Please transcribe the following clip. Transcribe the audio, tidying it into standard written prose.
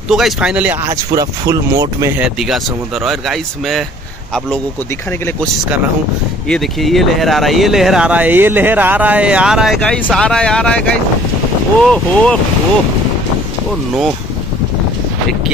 तो guys finally आज पूरा फुल मोड में है दीघा समुद्र। और गाइस मैं आप लोगों को दिखाने के लिए कोशिश कर रहा हूँ। ये देखिए, ये लहर आ रहा है, ये लहर आ रहा है, ये लहर आ रहा है, आ रहा है गाइस, आ रहा है, आ रहा है गाइस। ओ हो ओ नो, ये।